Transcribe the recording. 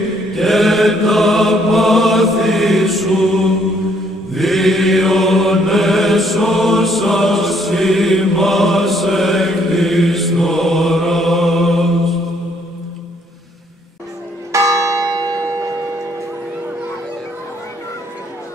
Και τα πάθη σου, διον έσωσας ημάς εκ της φθοράς.